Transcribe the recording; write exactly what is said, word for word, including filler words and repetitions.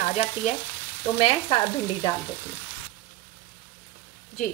आ जाती है तो मैं भिंडी डाल देती हूँ जी।